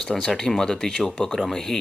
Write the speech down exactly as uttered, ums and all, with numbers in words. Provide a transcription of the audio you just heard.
मदतीचे उपक्रमही.